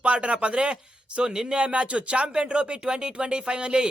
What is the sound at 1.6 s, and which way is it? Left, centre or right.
Speech, right.